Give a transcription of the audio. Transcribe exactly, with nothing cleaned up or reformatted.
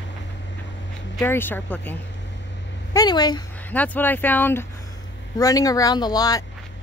Very sharp looking. Anyway, that's what I found running around the lot.